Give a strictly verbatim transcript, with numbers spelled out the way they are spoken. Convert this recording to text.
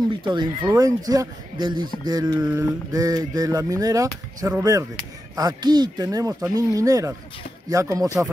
Ámbito de influencia del, del, de, de la minera Cerro Verde. Aquí tenemos también mineras, ya como Zafra.